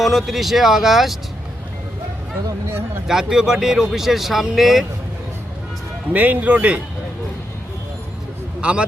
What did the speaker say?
29শে August জাতীয় পার্টির অফিসের সামনে মেইন রোডে।